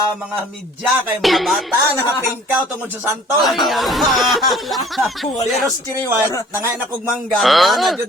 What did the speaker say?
Mga media kay mga bata nakapingkaw tungod sa santol. Pero si Cherry White, nangay na kog mangga, na jud.